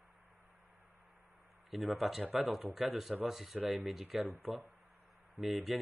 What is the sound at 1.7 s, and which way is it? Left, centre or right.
Speech, centre.